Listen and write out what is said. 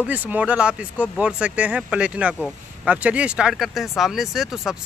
24 model आप इसको बोल सकते हैं प्लेटिना को। अब चलिए स्टार्ट करते हैं सामने से। तो सबसे